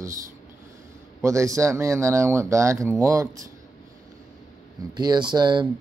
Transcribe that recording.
Is what they sent me, and then I went back and looked. And PSA.